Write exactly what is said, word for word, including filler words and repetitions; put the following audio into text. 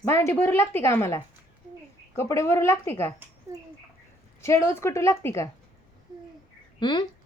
भांडी भरू लागते का आम्हाला? कपडे भरू लागते का? छेडोच कटू लागते का? हम्म.